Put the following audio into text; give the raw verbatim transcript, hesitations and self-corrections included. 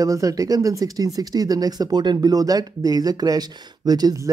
Levels are taken, then sixteen sixty is the next support, and below that there is a crash which is